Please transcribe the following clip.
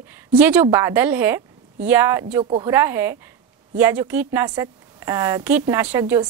ये जो बादल है या जो कोहरा है या जो कीटनाशक जो